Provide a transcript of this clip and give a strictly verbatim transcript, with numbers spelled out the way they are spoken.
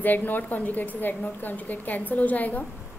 Z not conjugate से Z not conjugate cancel हो जाएगा।